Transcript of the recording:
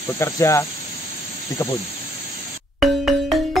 Bekerja di kebun.